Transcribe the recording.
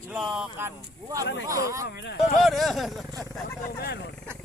ชะลอกัน